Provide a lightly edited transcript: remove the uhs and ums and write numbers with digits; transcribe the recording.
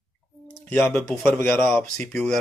यहाँ पे बूफर वगैरह आप CPU वगैरह।